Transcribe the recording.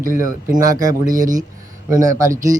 പിണ്ണാക്ക്, പുളിയരി, പിന്നെ പരുത്തി.